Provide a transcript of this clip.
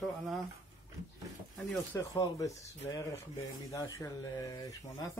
אני עושה חור בערך במידה של 8.